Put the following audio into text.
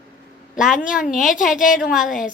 랑이 언니의 세계동화에서.